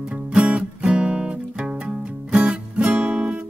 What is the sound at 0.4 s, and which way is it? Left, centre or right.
Music, right.